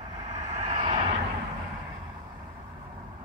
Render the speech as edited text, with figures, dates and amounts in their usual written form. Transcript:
(no speech)